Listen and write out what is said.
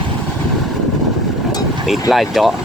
ติดไล่เจาะ